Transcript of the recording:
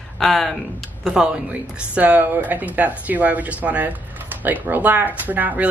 the following week. So I think that's too why we just want to like relax.